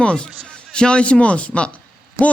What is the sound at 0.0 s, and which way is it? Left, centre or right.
A man's voice, centre.